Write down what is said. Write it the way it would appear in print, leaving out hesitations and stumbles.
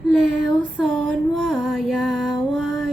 แล้วสอนว่าอย่าไหว้